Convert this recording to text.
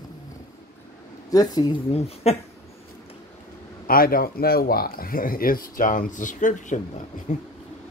Just easy. I don't know why. It's John's description, though.